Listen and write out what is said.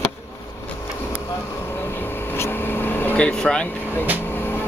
Okay, Frank.